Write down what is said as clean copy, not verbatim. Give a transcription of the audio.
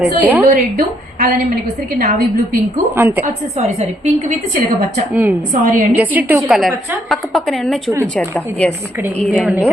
So yellow red, అలానే మనకి వచ్చరికి navy blue pink. అంతే. Sorry, pink with చిలక పచ్చ. సారీ అండి. Just two colour పక్క పక్కనే ఉన్న చూపించేద్దాం. ఎస్, ఇక్కడ ఈ రెండు.